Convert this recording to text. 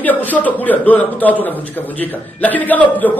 Kushoto kulia, ndio unakuta watu wanavunjika vunjika. Lakini kama kungekuwa